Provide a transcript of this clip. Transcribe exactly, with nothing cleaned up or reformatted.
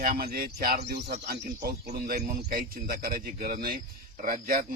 ह्यामध्ये चार दिवसात आणखीन पाऊस पडून जाईल, म्हणून काही चिंता करायची गरज नाही. राज्यात.